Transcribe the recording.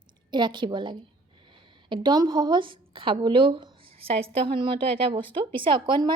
ৰাখিব লাগে। একদম সহজ, খাবলৈও স্বাস্থ্যসন্মত এটা বস্তু। পিছে অকণমান।